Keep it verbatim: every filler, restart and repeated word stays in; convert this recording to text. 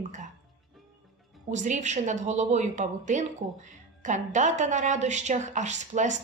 Узрівши над головою павутинку, Кандата на радощах аж сплеснув.